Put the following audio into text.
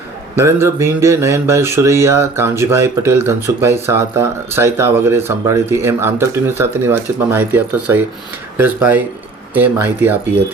નરેન્દ્ર ભીંડે, નયનભાઈ સુરૈયા, કાનજીભાઈ પટેલ, ધનસુખભાઈ સાયતા વગેરે સંભાળી હતી એમ આમતક ટીવી સાથેની વાતચીતમાં માહિતી આપતા શૈલેષભાઈ એ માહિતી આપી હતી.